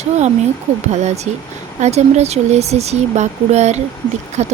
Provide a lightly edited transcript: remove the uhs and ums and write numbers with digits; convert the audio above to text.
আমিও খুব ভালো আছি। আজ আমরা চলে এসেছি বাঁকুড়ার বিখ্যাত।